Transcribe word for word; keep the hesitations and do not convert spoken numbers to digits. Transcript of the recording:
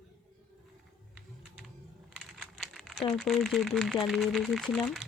তারপরে যে দুধ জ্বালিয়ে রেখেছিলাম।